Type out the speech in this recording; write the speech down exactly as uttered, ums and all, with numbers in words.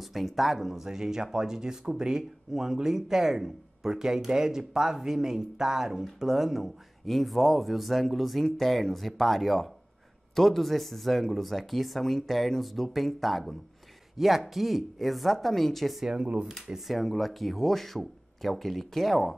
Pentágonos, a gente já pode descobrir um ângulo interno, porque a ideia de pavimentar um plano envolve os ângulos internos. Repare, ó, todos esses ângulos aqui são internos do pentágono. E aqui, exatamente esse ângulo, esse ângulo aqui roxo, que é o que ele quer, ó,